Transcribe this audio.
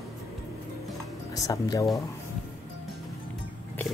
Asam jawa. Okey.